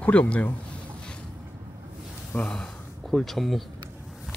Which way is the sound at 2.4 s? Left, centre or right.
Centre.